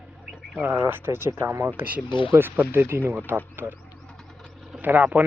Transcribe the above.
रस्त्याचे कामं कसे बोगस पद्धतीने होतात. तर आपण.